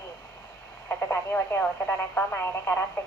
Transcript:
สถานีโฮเทลจำนวนก็ไม้นะคะรับ